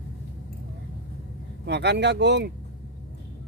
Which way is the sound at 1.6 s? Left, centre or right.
Right.